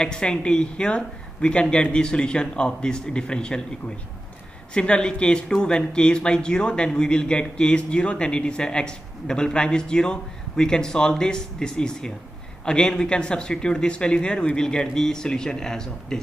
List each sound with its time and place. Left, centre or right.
0.0 s speech: centre
4.7 s speech: centre